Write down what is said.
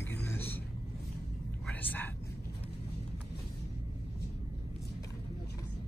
Goodness. What is that?